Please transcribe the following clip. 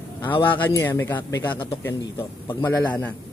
Hawakan niya, may kakatok yan dito. Pag malala na.